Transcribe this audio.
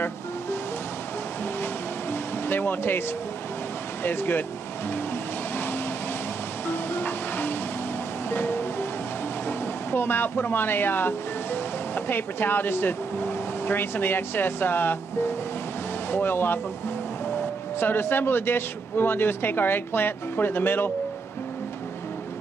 They won't taste as good. Pull them out, put them on a paper towel just to drain some of the excess oil off them. So to assemble the dish, what we want to do is take our eggplant, put it in the middle.